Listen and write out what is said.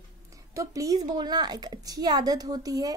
तो प्लीज़ बोलना एक अच्छी आदत होती है।